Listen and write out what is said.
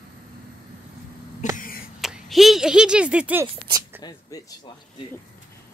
He just did this. That's bitch slapped it.